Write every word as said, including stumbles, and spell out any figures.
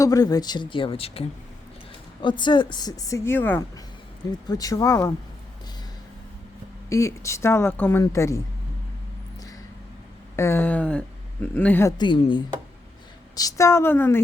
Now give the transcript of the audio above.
Добрий вечір, дівчатки. Оце с- сиділа, відпочивала і читала коментарі. Е, негативні. Читала на них.